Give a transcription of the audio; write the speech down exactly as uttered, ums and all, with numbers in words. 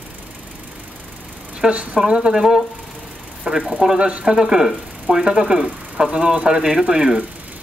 しかしその中でもやっぱり志高く、誇り高く活動されているという。